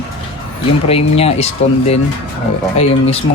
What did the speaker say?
Yung frame niya is stone din. Ay, yung mismo.